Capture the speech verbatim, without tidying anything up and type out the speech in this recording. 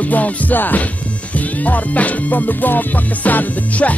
Wrong side. Artifacts from the wrong fucking side of the track.